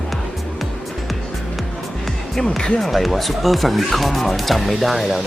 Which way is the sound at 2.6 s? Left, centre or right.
Centre.